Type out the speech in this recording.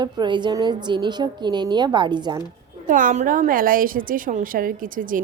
প্রয়োজনীয় জিনিসও কিনে নিয়ে বাড়ি যান। তো আমরাও মেলায় এসেছি সংসারের কিছু জিনিস।